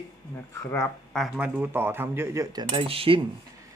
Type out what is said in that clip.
นะครับอ่ะมาดูต่อทำเยอะๆจะได้ชิน